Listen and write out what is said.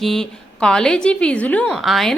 College ఫీజులు ఆయన.